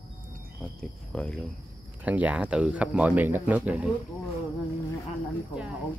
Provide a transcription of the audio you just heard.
Quá tuyệt vời luôn. Khán giả từ khắp mọi miền đất nước này đi. Anh phụ hộ.